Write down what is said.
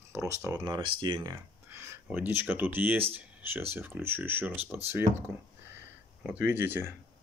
Просто вот на растения. Водичка тут есть. Сейчас я включу еще раз подсветку. Вот видите?